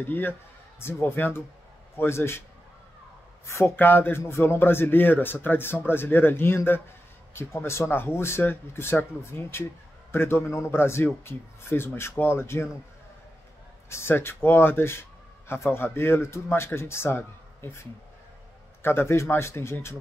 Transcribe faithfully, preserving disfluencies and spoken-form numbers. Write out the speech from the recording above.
Desenvolvendo coisas focadas no violão brasileiro, essa tradição brasileira linda que começou na Rússia e que o século vinte predominou no Brasil, que fez uma escola, Dino, Sete Cordas, Rafael Rabelo e tudo mais que a gente sabe. Enfim, cada vez mais tem gente no